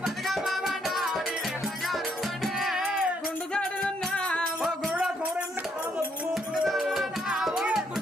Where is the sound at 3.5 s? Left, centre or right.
Centre.